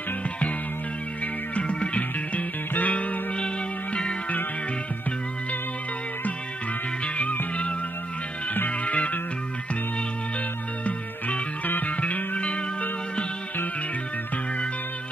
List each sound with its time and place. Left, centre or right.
1.2 s music: left
3.3 s music: left
8.6 s music: left
10.9 s music: left
12.4 s music: left